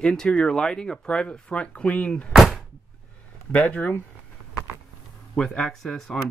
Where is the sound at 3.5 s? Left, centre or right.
Left.